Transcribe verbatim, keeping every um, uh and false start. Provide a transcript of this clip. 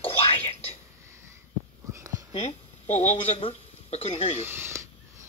Quiet. Hmm? What, what was that, Bert? I couldn't hear you.